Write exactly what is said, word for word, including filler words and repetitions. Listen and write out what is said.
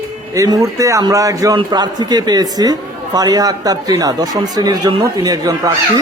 এই মুহূর্তে আমরা একজন প্রার্থীকে পেয়েছি, ফারিহা আক্তার ত্রিনা, দশম শ্রেণীর জন্য তিনি একজন প্রার্থী।